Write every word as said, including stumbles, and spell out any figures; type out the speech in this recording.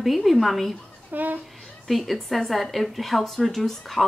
Baby mommy. The, it says that it helps reduce colic.